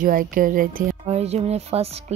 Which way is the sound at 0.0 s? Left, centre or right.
Right.